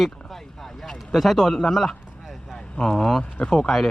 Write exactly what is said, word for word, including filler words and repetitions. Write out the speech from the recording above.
ใส่สายใหญ่ จะใช้ตัวนั้นไหมล่ะ ใช่ใช่ อ๋อ ไปโฟไกลเลย